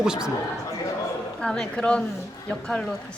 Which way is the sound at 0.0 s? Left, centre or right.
Centre.